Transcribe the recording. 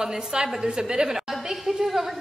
On this side, but there's a bit of an... The big pictures over